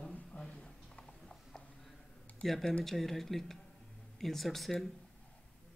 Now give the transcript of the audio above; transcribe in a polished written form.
आ गया। यहाँ पे हमें चाहिए right click, insert cell.